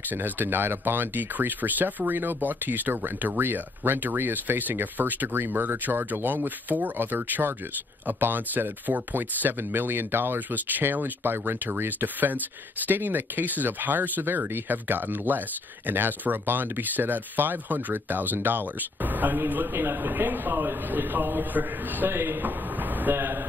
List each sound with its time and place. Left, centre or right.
0.1 s speech: right
19.5 s speech: right
23.1 s a sound: right